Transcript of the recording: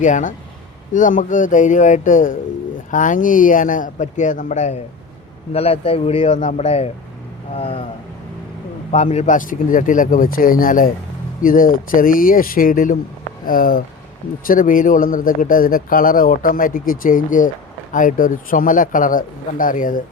ആണ്. ഇത് നമുക്ക് ധൈര്യമായിട്ട് ഹാങ് ചെയ്യാൻ പറ്റിയ നമ്മുടെ ഇന്നലത്തെ വീഡിയോ നമ്മുടെ പാമ്പിൽ പ്ലാസ്റ്റിക്കിന്റെ ചട്ടിയിലൊക്കെ വെച്ച് കഴിഞ്ഞാൽ ഇത് ചെറിയ ഷെയ്ഡിലും ഇച്ചിരി വെയിൽ കൊള്ളുന്നിടത്തൊക്കെ ഇട്ട് അതിന്റെ colour automatic change ആയിട്ടൊരു ചുമല കളറ് കണ്ടറിയാത്.